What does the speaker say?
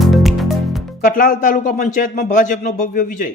કઠલાલ તાલુકા પંચાયતમાં ભાજપનો ભવ્ય વિજય.